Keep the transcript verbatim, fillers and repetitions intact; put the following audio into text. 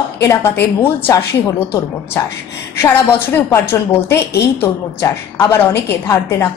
এলাকাতে মূল চাষই হলো তরমুজ চাষ। সারা বছরে উপার্জন বলতে এই তরমুজ চাষ। আবার অনেকে ধার দেনা।